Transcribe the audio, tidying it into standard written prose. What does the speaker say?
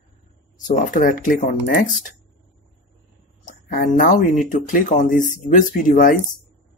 So after that, click on next, and now you need to click on this USB device.